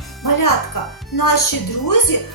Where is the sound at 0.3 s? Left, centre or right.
Left.